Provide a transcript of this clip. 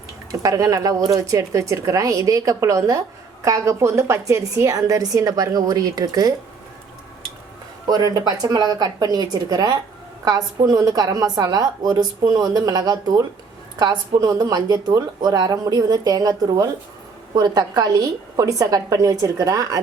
பாருங்கள், நல்லா ஊற வச்சு எடுத்து வச்சுருக்கிறேன். இதே கப்பில் வந்து 1/4 கப்பு வந்து பச்சரிசி, அந்த அரிசி இந்த பாருங்கள் ஊறிக்கிட்டு இருக்கு. ஒரு 2 பச்சை மிளகாய் கட் பண்ணி வச்சுருக்கிறேன். 1/4 ஸ்பூன் வந்து கரம் மசாலா, 1 ஸ்பூன் வந்து மிளகாத்தூள், 1/4 ஸ்பூன் வந்து மஞ்சத்தூள், ஒரு அரை முடி வந்து தேங்காய் துருவல், ஒரு தக்காளி பொடிசாக கட் பண்ணி வச்சுருக்கிறேன்.